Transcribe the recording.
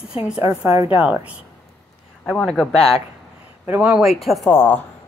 Things are $5. I want to go back, but I want to wait till fall.